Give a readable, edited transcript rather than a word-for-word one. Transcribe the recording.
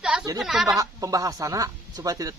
Jadi pembahasannya supaya tidak.